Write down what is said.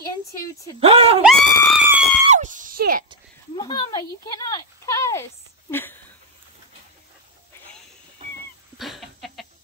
Into today. Oh, shit! Mama, you cannot cuss.